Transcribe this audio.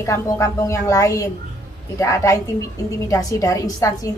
Kampung-kampung yang lain. Tidak ada intimidasi dari instansi.